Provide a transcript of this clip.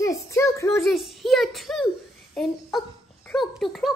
There's two closets here too, and a clock, the clock.